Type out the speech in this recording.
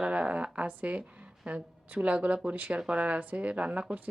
আছে, চুলাগুলো পরিষ্কার করার আছে। রান্না করছি।